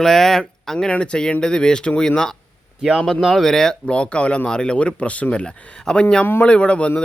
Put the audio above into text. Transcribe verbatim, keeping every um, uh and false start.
അങ്ങനെയാണ് ചെയ്യേണ്ടത്. വേസ്റ്റും കുഴി എന്നാൽ കിയാമത്ത് നാൾ വരെ ബ്ലോക്ക് ആവില്ല എന്നറിയില്ല, ഒരു പ്രശ്നം വരില്ല. അപ്പം നമ്മളിവിടെ വന്നത്.